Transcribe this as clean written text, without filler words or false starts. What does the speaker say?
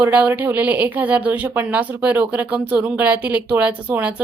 बोर्डावर ठेवलेले 1250 रुपये रोख रक्कम चोरून गळ्यातील एक तोळ्याचं सोन्याचं.